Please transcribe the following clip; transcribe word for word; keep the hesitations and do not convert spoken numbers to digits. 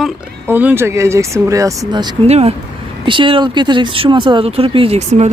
Olunca geleceksin buraya aslında aşkım, değil mi? Bir şeyler alıp getireceksin. Şu masalarda oturup yiyeceksin. Böyle.